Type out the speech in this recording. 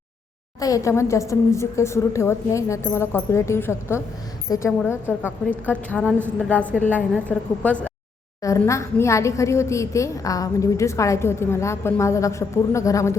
आता याच्यामध्ये जास्त म्युझिक काही सुरू ठेवत नाही, नाही तर मला कॉपीराईट येऊ शकतं त्याच्यामुळं. तर काकूने इतका छान आणि सुंदर डान्स केलेला आहे ना, तर खूपच. तर ना मी आली खरी होती इथे, म्हणजे व्हिडिओज काढायचे होते मला, पण माझं लक्ष पूर्ण घरामध्ये.